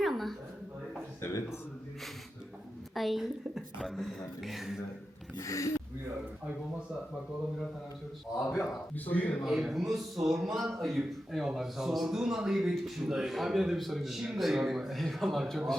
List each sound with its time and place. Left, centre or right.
0.0 s a sound: centre
2.9 s a woman's voice: centre
5.4 s speech: left
8.4 s a man's voice: centre
9.0 s speech: left
9.4 s a man's voice: centre